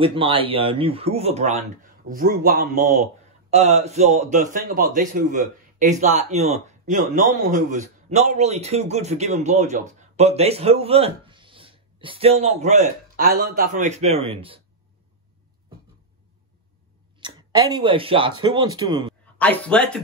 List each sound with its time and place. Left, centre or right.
0.0 s speech: centre
17.2 s speech: centre
19.3 s speech: centre